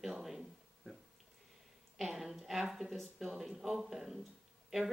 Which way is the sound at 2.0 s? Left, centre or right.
Centre.